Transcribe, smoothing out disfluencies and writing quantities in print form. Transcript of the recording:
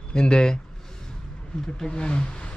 എന്തേ?